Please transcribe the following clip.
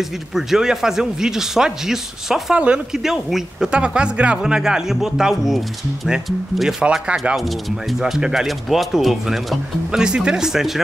Vídeos por dia, eu ia fazer um vídeo só disso, só falando que deu ruim. Eu tava quase gravando a galinha botar o ovo, né? Eu ia falar cagar o ovo, mas eu acho que a galinha bota o ovo, né, mano? Mano, isso é interessante, né?